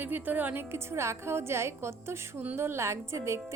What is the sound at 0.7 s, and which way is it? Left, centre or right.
A woman's voice, right.